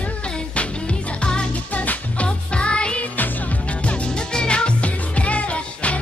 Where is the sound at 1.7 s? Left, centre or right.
Left.